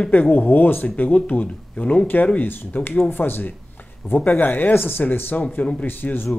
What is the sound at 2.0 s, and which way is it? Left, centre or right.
Speech, left.